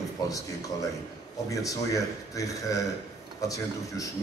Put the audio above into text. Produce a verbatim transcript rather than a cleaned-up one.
Polskiej Kolei. Obiecuję, tych pacjentów już